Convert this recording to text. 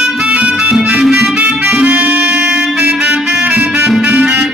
(no speech)